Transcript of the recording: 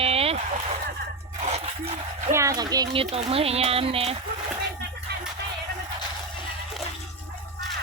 ย่าก็เก่งอยู่ ตบมือให้ย่านำแน่